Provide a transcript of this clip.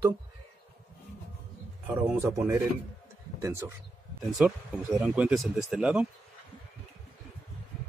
Ahora vamos a poner el tensor. Tensor, como se darán cuenta, es el de este lado.